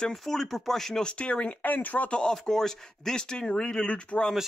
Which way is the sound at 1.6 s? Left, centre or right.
Left.